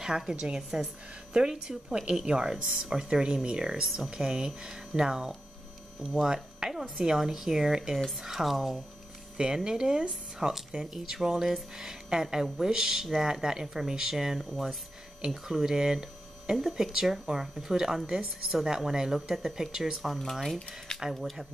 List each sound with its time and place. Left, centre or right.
0.3 s a woman's voice: centre
3.8 s a woman's voice: centre
9.4 s a woman's voice: centre
15.5 s a woman's voice: centre